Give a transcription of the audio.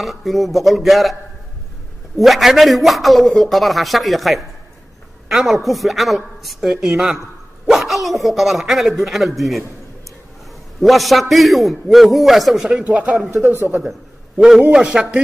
Inuu 100 gaara. Wa camalihi, wax alla wuxuu qaba lahaa shar iyo khayr, camal kufri, camal iimaan, wax alla wuxuu qaba lahaa, camal adduun, camal diineed. Wa shaqiyun, wa huwa isagu shaqiyuntu waa qabar mubtada soo qadar, wa huwa.